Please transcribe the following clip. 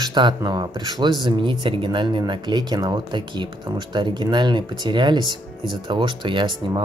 Штатного пришлось заменить оригинальные наклейки на вот такие, потому что оригинальные потерялись из-за того, что я снимал.